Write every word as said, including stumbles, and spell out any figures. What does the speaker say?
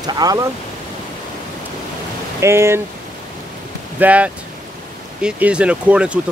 Ta'ala, and that it is in accordance with the